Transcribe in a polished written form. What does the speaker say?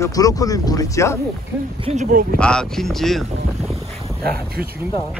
브루클린 브릿지야? 아니, 퀸즈보로 브릿지. 아, 퀸즈. 야, view 죽인다.